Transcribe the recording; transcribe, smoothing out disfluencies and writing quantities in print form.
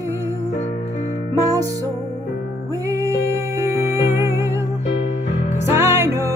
My soul will, 'cause I know.